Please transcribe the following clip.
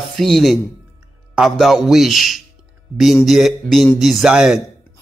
Feeling of that wish being desired.